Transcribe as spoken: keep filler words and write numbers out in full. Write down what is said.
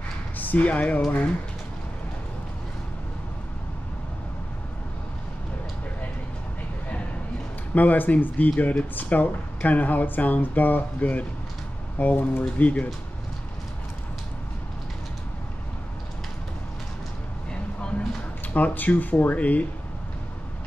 C I O N. They're, they're editing, I think they're editing the, uh, My last name is The Good. It's spelled kind of how it sounds, The Good. All one word, The Good. And phone number? Uh, two four eight.